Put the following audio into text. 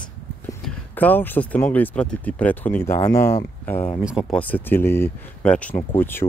Kao što ste mogli ispratiti prethodnih dana, mi smo posetili večnu kuću.